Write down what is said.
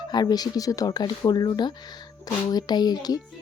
আর বেশি কিছু তরকারি করলো না, তো এটাই আর কি।